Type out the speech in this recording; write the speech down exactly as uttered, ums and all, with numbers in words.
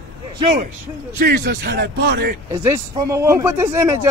Jewish. Jesus had a body. Is this from a woman? Who put this image up?